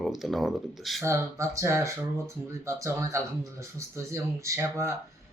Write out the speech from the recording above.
বলতেন আমাদের উদ্দেশ্যে। স্যার, বাচ্চা সর্বপ্রথম বলি, বাচ্চা অনেক আলহামদুলিল্লাহ সুস্থ হয়েছে এবং সেবা।